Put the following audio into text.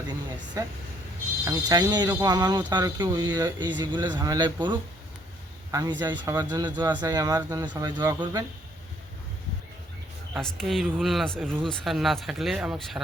নিয়ে এসছে। আমি চাই না এরকম আমার মতো আরও কেউ এই যেগুলো ঝামেলায় পড়ুক। আমি চাই সবার জন্য দোয়া চাই, আমার জন্য সবাই দোয়া করবেন। আজকে এই রুহুল স্যার না থাকলে আমাকে সারা।